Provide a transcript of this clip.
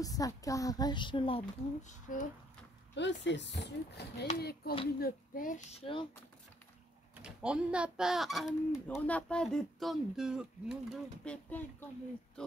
Ça caresse la bouche. C'est sucré comme une pêche. On n'a pas des tonnes de pépins comme les.